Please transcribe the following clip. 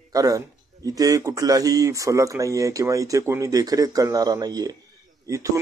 कारण इथे कुठलाही फलक नाहीये किंवा इथे कोणी देखरेख करणारा नाहीये. इथून.